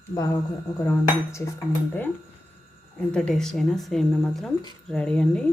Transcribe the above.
బాగా ఒక round mix చేసుకుని ఉంటే ఎంత టేస్ట్ అయినా సేమియా మాత్రం రెడీ అండి.